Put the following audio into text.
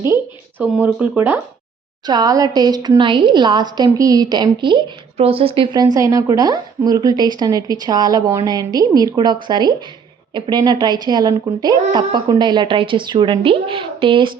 So మురుకులు కూడా చాలా టేస్ట్ ఉన్నాయి. లాస్ట్ టైంకి ఈ టైంకి ప్రాసెస్ డిఫరెన్స్ అయినా కూడా మురుకులు టేస్ట్ అనేటివి చాలా బాగున్నాయండి. మీరు కూడా ఒకసారి ఎప్పుడైనా ట్రై చేయాలనుకుంటే తప్పకుండా ఇలా ట్రై చేసి చూడండి. టేస్ట్.